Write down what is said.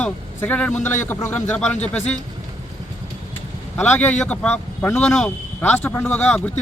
Secretary ముందర ఈ యొక్క ప్రోగ్రాం జరపాలని చెప్పేసి, అలాగే ఈ యొక్క పండుగను రాష్ట్ర పండుగగా.